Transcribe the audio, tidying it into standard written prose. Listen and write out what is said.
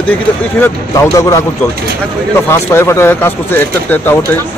দেখি তো ওইখানে দাউ দাউ করে আগুন চলছে। তো first fire fighter কাজ করছে একটা টাওয়ারটাই।